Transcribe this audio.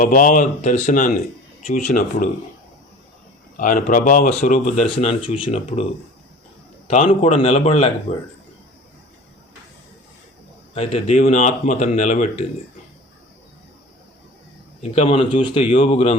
ప్రభావ దర్శనాన్ని చూసినప్పుడు, ఆయన ప్రభావ స్వరూప దర్శనాన్ని చూసినప్పుడు తాను కూడా నిలబడలేకపోయాడు. అయితే దేవుని ఆత్మ అతన్ని నిలబెట్టింది. ఇంకా మనం చూస్తే యోబు గ్రంథం.